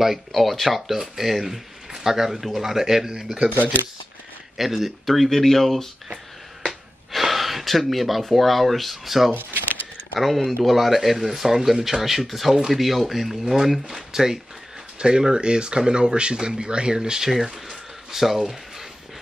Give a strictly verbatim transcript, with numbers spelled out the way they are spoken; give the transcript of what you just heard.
Like all chopped up, and I gotta do a lot of editing because I just edited three videos. It took me about four hours, so I don't want to do a lot of editing, so I'm gonna try and shoot this whole video in one take. Taylor is coming over. She's gonna be right here in this chair. So.